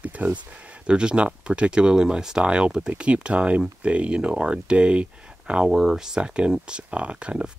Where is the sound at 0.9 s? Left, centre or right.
Centre.